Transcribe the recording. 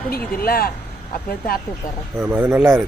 பிடிக்குது இல்லை, அப்போ எடுத்து அறுத்து விட்டுறேன். ஆமாம், அது நல்லா இருக்கு.